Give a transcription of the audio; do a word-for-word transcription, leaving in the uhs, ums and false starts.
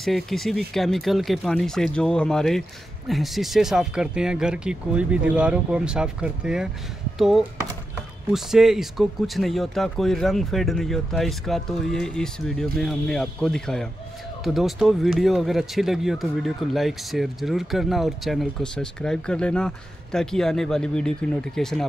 से, किसी भी केमिकल के पानी से जो हमारे शीशे साफ़ करते हैं, घर की कोई भी दीवारों को हम साफ़ करते हैं, तो उससे इसको कुछ नहीं होता, कोई रंग फेड नहीं होता इसका। तो ये इस वीडियो में हमने आपको दिखाया। तो दोस्तों वीडियो अगर अच्छी लगी हो तो वीडियो को लाइक शेयर ज़रूर करना और चैनल को सब्सक्राइब कर लेना ताकि आने वाली वीडियो की नोटिफिकेशन आप।